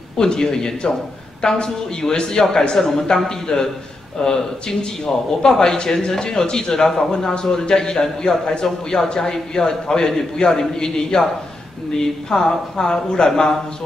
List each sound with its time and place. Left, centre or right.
0.2 s speech: centre
8.6 s a man's voice: centre
9.1 s a man's voice: left